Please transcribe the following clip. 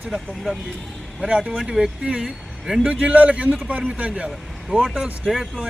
కొమురం భీం. మరి అటువంటి వ్యక్తి రెండు జిల్లాలకు ఎందుకు పరిమితం చేయాలి? టోటల్ స్టేట్లో.